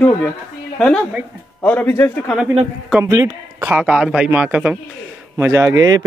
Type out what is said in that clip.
हो गया है ना। और अभी जस्ट खाना पीना कंप्लीट, खा का भाई माँ कसम मजा आ गए।